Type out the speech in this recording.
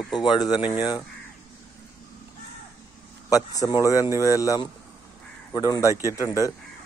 ഇപ്പോൾ വഴുതനങ്ങ, പച്ചമുളക് എന്നിവയെല്ലാം ഇവിടെ ഉണ്ടാക്കിയിട്ടുണ്ട്.